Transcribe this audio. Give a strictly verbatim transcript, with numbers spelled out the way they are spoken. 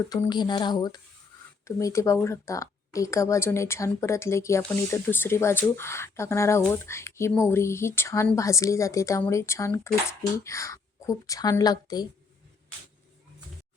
परतून घेणार आहोत. तुम्ही इथे पाहू शकता, एका बाजूने छान परतले की आपण इथं दुसरी बाजू टाकणार आहोत. ही मोहरी ही छान भाजली जाते, त्यामुळे छान क्रिस्पी खूप छान लागते.